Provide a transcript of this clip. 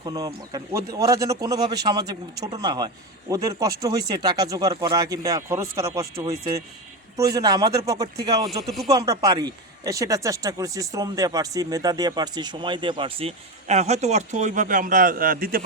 কোনো, কারণ ওরা যেন কোনোভাবে সামাজিক ছোট না হয়। ওদের কষ্ট হয়েছে টাকা জোগাড় করা কিংবা খরচ করা কষ্ট হয়েছে, প্রয়োজনে আমাদের পকেট থেকেও যতটুকু আমরা পারি সেটা চেষ্টা করেছি, শ্রম দিয়ে পারছি, মেধা দিয়ে পারছি, সময় দিয়ে পারছি, হয়তো অর্থ ওইভাবে আমরা দিতে।